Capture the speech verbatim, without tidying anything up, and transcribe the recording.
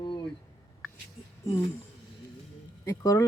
হুম। এই করলা।